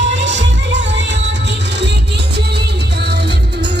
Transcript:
शिवराया की लेके चली तालीम.